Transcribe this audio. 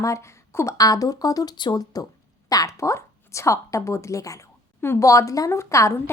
আমার খুব আদর কদর চলতো। তারপর ছকটা বদলে গেল। বদলানোর কারণটা।